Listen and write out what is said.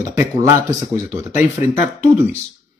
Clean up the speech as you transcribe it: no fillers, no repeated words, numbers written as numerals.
Peculato, essa coisa toda. Está a enfrentar tudo isso.